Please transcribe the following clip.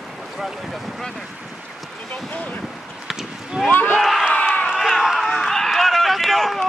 Аккуратно, ребят, аккуратно.